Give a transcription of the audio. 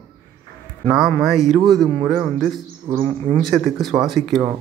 நாம் 20 முறை வந்து ஒரு நிமிஷத்துக்கு சுவாசிக்கிறோம்.